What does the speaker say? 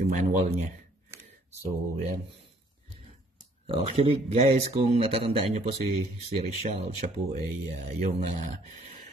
Yung manual niya. So, yan. So, actually, guys, kung natatandaan niyo po si Rizal, siya po ay yung